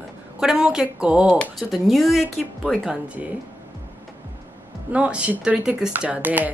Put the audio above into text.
これも結構ちょっと乳液っぽい感じのしっとりテクスチャーで。